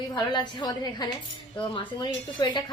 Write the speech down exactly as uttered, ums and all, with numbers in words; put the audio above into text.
খুবই ভালো লাগছে আমাদের এখানে। তো মাসিমণির একটু শরীরটা।